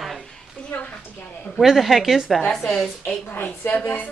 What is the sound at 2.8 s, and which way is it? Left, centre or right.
Speech, left.